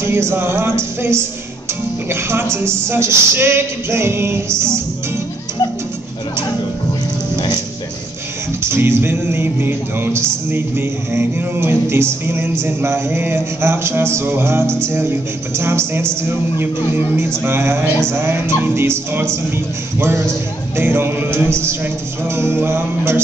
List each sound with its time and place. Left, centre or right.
0.1 s music: right
7.3 s music: left
8.6 s music: right